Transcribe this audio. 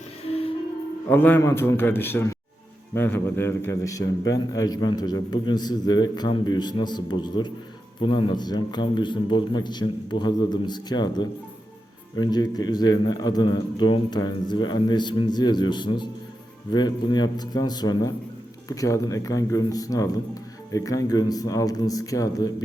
Allah'a emanet olun kardeşlerim. Merhaba değerli kardeşlerim, ben Ercüment Hoca. Bugün sizlere kan büyüsü nasıl bozulur bunu anlatacağım. Kan büyüsünü bozmak için bu hazırladığımız kağıdı öncelikle üzerine adını, doğum tarihinizi ve anne isminizi yazıyorsunuz. Ve bunu yaptıktan sonra bu kağıdın ekran görüntüsünü alın. Ekran görüntüsünü aldığınız kağıdı